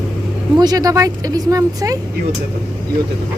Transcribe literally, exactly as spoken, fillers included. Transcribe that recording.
Може, давай візьмемо цей? И вот это, и вот это.